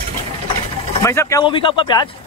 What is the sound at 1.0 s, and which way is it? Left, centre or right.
Speech, centre.